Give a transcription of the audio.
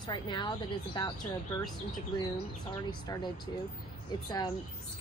Right now that is about to burst into bloom. It's already started to. It's